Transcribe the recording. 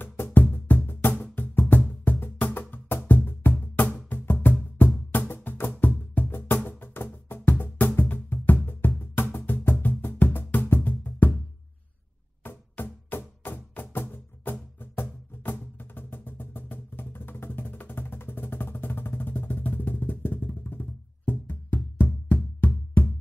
(no speech)